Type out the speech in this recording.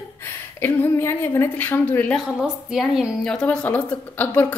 المهم يعني يا بنات الحمد لله خلصت، يعني يعتبر خلصت أكبر.